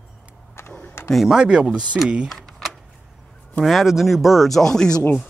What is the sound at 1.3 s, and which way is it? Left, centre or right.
Speech, centre.